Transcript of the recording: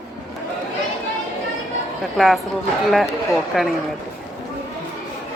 Class റൂമിലേക്കുള്ള പോക്കാണ് ഞങ്ങളത്.